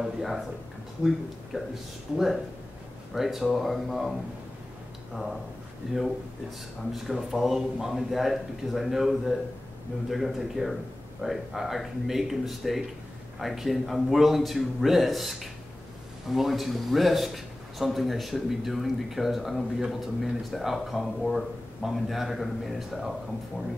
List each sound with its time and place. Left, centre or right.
0.0 s speech: centre
1.5 s speech: centre
5.8 s speech: centre
7.2 s speech: centre